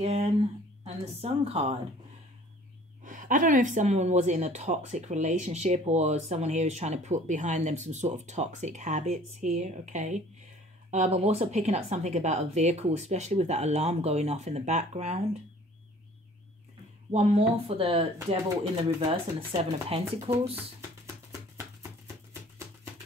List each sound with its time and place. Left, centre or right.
0.0 s speech: right
3.0 s speech: right
17.1 s speech: right
21.3 s music: centre